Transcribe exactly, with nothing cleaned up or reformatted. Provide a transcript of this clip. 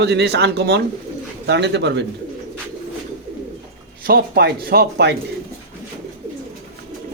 জিনিস আনকমন, তারা নিতে পারবেন। সব পাইট, সব পাইট।